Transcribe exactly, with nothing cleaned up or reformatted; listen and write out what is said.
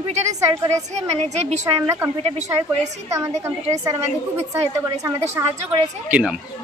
কম্পিউটারে স্যার করেছে, মানে যে বিষয় আমরা কম্পিউটার বিষয়ে করেছি, তো আমাদের কম্পিউটারের স্যার আমাদের খুব উৎসাহিত করেছে, আমাদের সাহায্য করেছে। কি নাম?